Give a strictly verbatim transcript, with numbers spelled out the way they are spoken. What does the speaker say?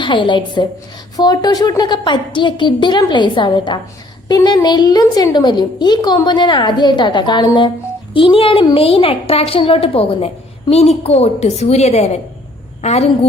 Highlights. ഫോട്ടോഷൂട്ടിനൊക്കെ പറ്റിയ കിഡിലം place ആണ് കേട്ടാ. പിന്നെ നെല്ലും ചെണ്ടുമല്ലിയും, ഈ കോംബോ ഞാൻ ആദ്യമായിട്ടാട്ടാ കാണുന്നത്. ഇനിയാണ് മെയിൻ അട്രാക്ഷനിലോട്ട് പോകുന്നത്, മിനിക്കോട്ട് സൂര്യദേവൻ. ആരും.